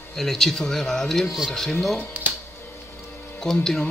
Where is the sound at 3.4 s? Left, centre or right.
Centre.